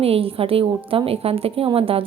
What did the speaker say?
এই ঘাটেই উঠতাম। এখান থেকে আমার দাদু।